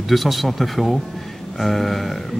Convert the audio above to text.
269 €.